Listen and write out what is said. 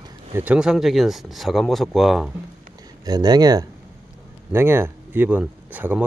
정상적인 사과 모습과 냉해 입은 사과.